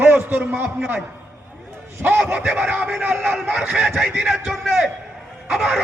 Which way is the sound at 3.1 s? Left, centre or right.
Right.